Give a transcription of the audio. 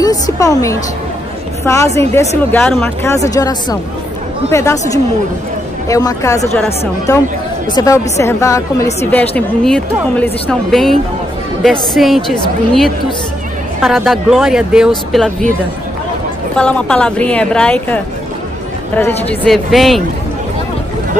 Principalmente, fazem desse lugar uma casa de oração. Um pedaço de muro é uma casa de oração. Então, você vai observar como eles se vestem bonito, como eles estão bem decentes, bonitos, para dar glória a Deus pela vida. Vou falar uma palavrinha hebraica para a gente dizer vem.